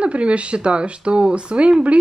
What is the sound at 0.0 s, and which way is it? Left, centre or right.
Speech, right.